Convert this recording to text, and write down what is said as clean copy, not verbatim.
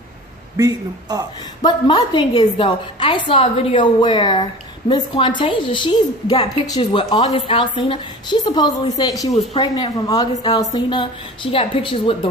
Beating them up. But my thing is, though, I saw a video where Miss Quantasia, she's got pictures with August Alsina. She supposedly said she was pregnant from August Alsina. She got pictures with The